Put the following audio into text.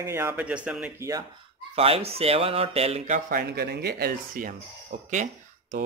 यहाँ पे जैसे हमने किया 5, 7 और 10 का फाइंड करेंगे LCM। Okay, तो।